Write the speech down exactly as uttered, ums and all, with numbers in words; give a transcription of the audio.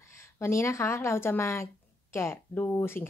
วันนี้นะคะเราจะมาแกะดูสิน